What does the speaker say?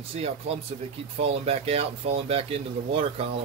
See how clumps of it keep falling back out and falling back into the water column.